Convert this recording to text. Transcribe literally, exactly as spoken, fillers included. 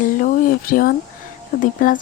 Hello everyone, তো দীপলাস।